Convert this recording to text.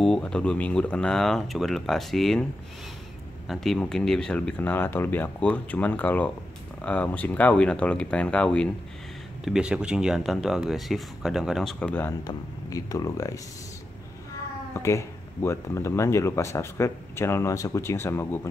Atau 2 minggu udah kenal, coba dilepasin. Nanti mungkin dia bisa lebih kenal atau lebih akur. Cuman kalau musim kawin atau lagi pengen kawin, itu biasanya kucing jantan tuh agresif, kadang-kadang suka berantem gitu loh guys. Oke, buat teman-teman jangan lupa subscribe channel Nuansa Kucing sama gue.